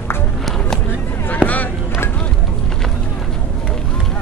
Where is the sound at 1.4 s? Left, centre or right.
Right.